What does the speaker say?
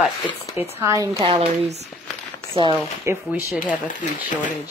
But it's high in calories, so if we should have a food shortage.